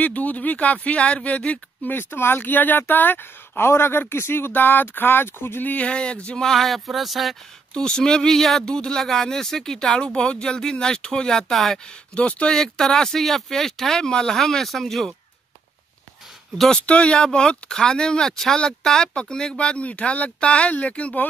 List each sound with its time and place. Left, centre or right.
0.0 s speech: left
2.0 s speech: left
5.9 s speech: left
6.4 s speech: centre
7.7 s speech: centre
12.2 s speech: left
12.5 s speech: centre
16.5 s speech: centre
16.8 s speech: left